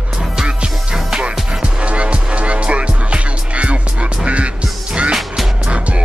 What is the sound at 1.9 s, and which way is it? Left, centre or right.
Music, right.